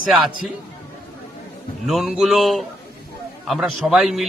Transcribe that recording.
আছি। লোনগুলো আমরা সবাই মিলে।